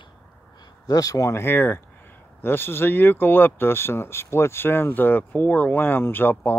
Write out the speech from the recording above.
This one here, this is a eucalyptus, and it splits into four limbs up